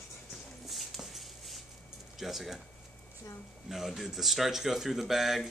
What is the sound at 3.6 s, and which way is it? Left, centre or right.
Speech, centre.